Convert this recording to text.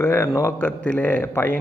நோக்கத்திலே.